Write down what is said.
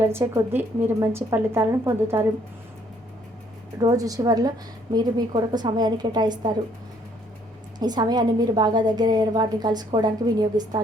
గడిచే కొద్దీ మీరు మంచి ఫలితాలను పొందుతారు. రోజు చివరిలో మీరు మీ కొరకు సమయాన్ని కేటాయిస్తారు. ఈ సమయాన్ని మీరు బాగా దగ్గర వారిని కలుసుకోవడానికి వినియోగిస్తారు.